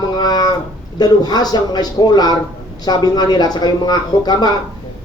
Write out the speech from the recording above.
Mga dalubhasang mga scholar, sabi nga nila, at saka yung mga hukama.